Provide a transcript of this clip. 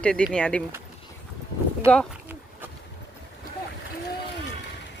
দিনিয়া দিম গো।